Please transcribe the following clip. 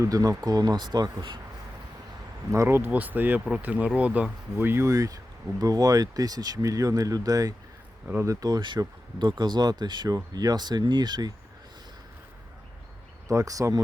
Люди навколо нас також. Народ восстає проти народа, воюють, вбивають тисячі, мільйони людей ради того, щоб доказати, що я сильніший. Так само.